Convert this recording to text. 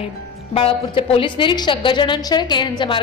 बाळापूरचे police निरीक्षक गजानन शेळके यांच्या.